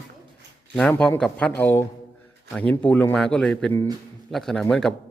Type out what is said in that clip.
น้ำพร้อมกับพัดเอา หินปูนลงมาก็เลยเป็นลักษณะเหมือนกับ